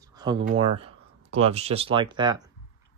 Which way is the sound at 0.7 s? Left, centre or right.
Centre.